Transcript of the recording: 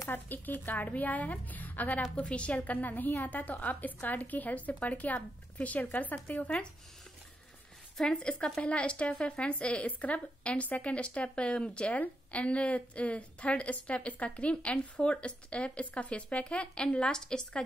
साथ एक ही कार्ड भी आया है। अगर आपको फेशियल करना नहीं आता तो आप इस कार्ड की हेल्प से पढ़ के आप फेशियल कर सकते हो। फ्रेंड्स इसका पहला स्टेप है friends scrub and second step gel and third step इसका cream and fourth step इसका फेस पैक है एंड लास्ट इसका।